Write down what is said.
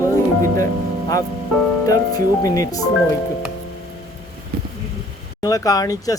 ഇതിന്റെ after few minutes നോക്കും. നിങ്ങളെ കാണിച്ച.